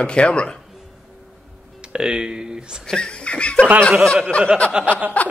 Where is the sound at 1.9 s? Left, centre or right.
Centre.